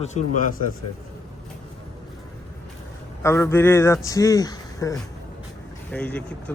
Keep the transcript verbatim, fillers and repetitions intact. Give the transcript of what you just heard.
প্রচুর মাছ আছে। আমরা বেরিয়ে যাচ্ছি। এই যে কীর্তন।